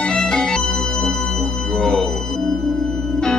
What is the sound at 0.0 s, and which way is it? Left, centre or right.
Music, left.